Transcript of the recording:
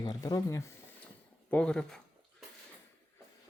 Гардеробні, погреб.